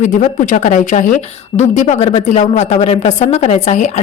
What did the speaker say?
विधिवत पूजा करायची आहे. धूपदीप अगरबत्ती लावून वातावरण प्रसन्न करायचं आहे.